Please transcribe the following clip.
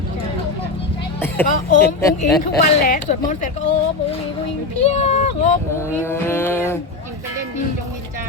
ก็โอมอุ๋งอิงทุกวันแหละสวดมนต์เสร็จก็โอมอุ๋งอิงอุ๋งอิงเพียงโอมอุ๋งอิงอุ๋งอิง กินไปเล่นดินจงนินจา